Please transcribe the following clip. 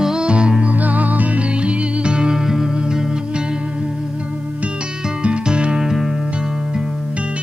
Hold on to you.